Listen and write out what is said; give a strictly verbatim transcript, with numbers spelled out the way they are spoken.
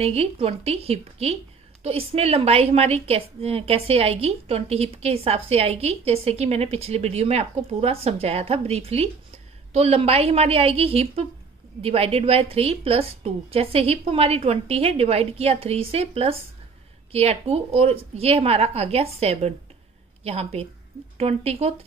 बनेगी twenty hip की। तो इसमें लंबाई हमारी कैसे आएगी, ट्वेंटी हिप के हिसाब से आएगी, जैसे कि मैंने पिछले वीडियो में आपको पूरा समझाया था ब्रीफली। तो लंबाई हमारी आएगी hip divided by three plus two. जैसे हिप हमारी ट्वेंटी है, डिवाइड किया थ्री से प्लस किया टू, और ये हमारा आ गया सेवन। यहाँ पे ट्वेंटी को।